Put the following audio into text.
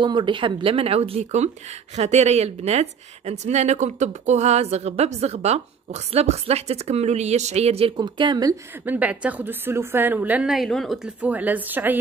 الريحة بلا ما نعاود لكم، خطيرة يا البنات. نتمنى انكم تطبقوها زغبه بزغبه وخصله بخصله حتى تكملوا ليا الشعير ديالكم كامل. من بعد تاخذوا السلوفان ولا النايلون وتلفوه على الشعير.